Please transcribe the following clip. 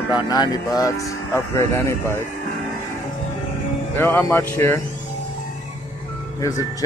About 90 bucks, upgrade any bike. They don't have much here. Here's a